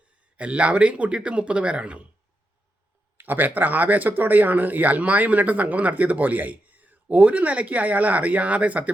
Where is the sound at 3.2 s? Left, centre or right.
Right.